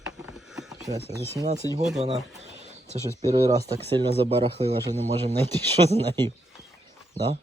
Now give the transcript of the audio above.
Щас, за 17 год вона це щось перший раз так сильно забарахлила, що не можемо знайти, що з нею. Да?